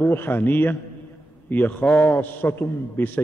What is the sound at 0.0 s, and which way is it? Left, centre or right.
A man's voice, left.